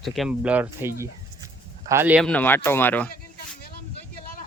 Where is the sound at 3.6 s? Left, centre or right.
Left.